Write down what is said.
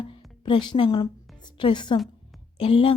പ്രശ്നങ്ങളും സ്ട്രെസ്സും എല്ലാം.